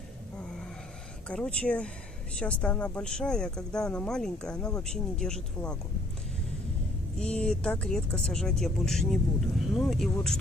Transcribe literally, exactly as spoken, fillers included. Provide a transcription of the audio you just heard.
Короче, сейчас-то она большая, а когда она маленькая, она вообще не держит влагу. И так редко сажать я больше не буду. Ну и вот что.